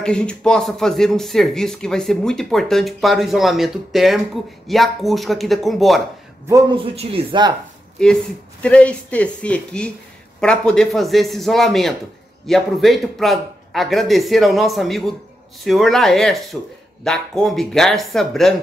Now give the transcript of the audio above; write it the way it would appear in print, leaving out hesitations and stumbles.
Que a gente possa fazer um serviço que vai ser muito importante para o isolamento térmico e acústico aqui da Combora. Vamos utilizar esse 3TC aqui para poder fazer esse isolamento. E aproveito para agradecer ao nosso amigo senhor Laércio, da Kombi Garça Branca.